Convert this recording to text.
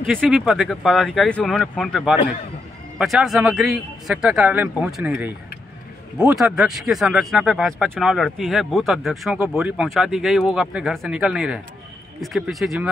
किसी भी पदाधिकारी से उन्होंने फोन पे बात नहीं की। प्रचार सामग्री सेक्टर कार्यालय में पहुंच नहीं रही है। बूथ अध्यक्ष की संरचना पे भाजपा चुनाव लड़ती है। बूथ अध्यक्षों को बोरी पहुंचा दी गई, वो अपने घर से निकल नहीं रहे। इसके पीछे जिम्मेदार।